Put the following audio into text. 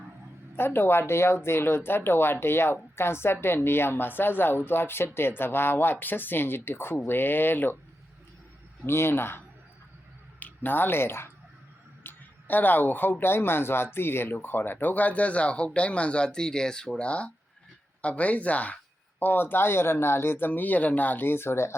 သတ္တဝါတယောက်သေလို့ သတ္တဝါတယောက်ကံဆက်တဲ့နေရာမှာ စစဦးသွားဖြစ်တဲ့သဘာဝဖြစ်စဉ်ကြီးတစ်ခုပဲလို့မြင်တာ နားလည်တာ အဲ့ဒါကိုဟုတ်တိုင်းမှန်စွာသိတယ်လို့ခေါ်တာ။ ဒုက္ခသစ္စာဟုတ်တိုင်းမှန်စွာသိတယ်ဆိုတာ အဘိဇ္ဈာ ဩ သားရတနာလေး သမီးရတနာလေးဆိုတဲ့